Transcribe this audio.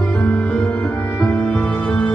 (no speech)